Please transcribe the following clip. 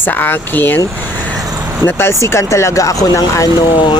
Sa akin. Natalsikan talaga ako ng ano,